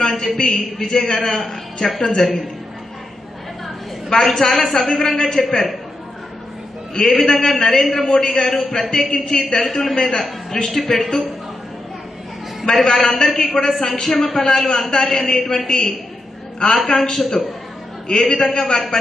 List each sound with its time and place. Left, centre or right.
0.0 s a sound: centre
0.3 s a man's voice: centre
4.1 s a man's voice: centre
7.3 s a man's voice: centre
12.7 s a man's voice: centre